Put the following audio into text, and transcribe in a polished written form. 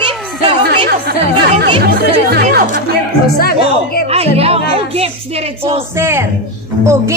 Usa, Ay, o gifts diretso. O sir. O.